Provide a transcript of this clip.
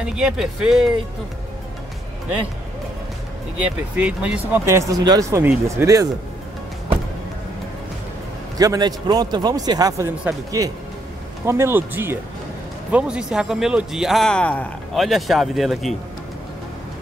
Ninguém é perfeito, né? Ninguém é perfeito, mas isso acontece nas melhores famílias, beleza? Caminhonete pronta, vamos encerrar fazendo sabe o quê? Com a melodia. Vamos encerrar com a melodia. Ah, olha a chave dela aqui.